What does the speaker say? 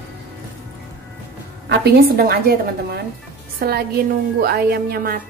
Apinya sedang aja ya teman-teman. Selagi nunggu ayamnya matang,